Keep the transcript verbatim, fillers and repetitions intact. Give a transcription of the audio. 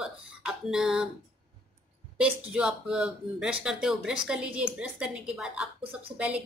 अपना पेस्ट जो आप ब्रश करते हो ब्रश कर लीजिए। ब्रश करने के बाद आपको सबसे पहले।